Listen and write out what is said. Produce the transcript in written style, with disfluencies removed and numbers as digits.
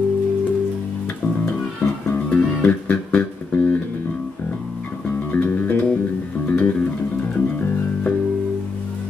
(no speech)